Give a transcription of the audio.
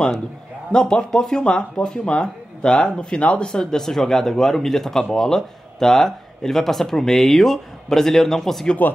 Não, pode filmar, pode filmar, tá? No final dessa jogada agora, o Milha tá com a bola, tá? Ele vai passar pro meio, o brasileiro não conseguiu cortar.